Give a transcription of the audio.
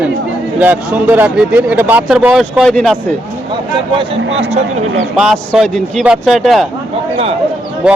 যাক, সুন্দর আকৃতির। এটা বাচ্চার বয়স কয়দিন আছে? বাচ্চার বয়স 5-6 দিন হইল। 5-6 দিন। কি বাচ্চা এটা? বকনা।